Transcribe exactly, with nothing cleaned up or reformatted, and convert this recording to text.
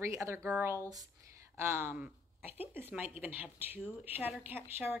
Three other girls. Um, I think this might even have two shatter ca- shower.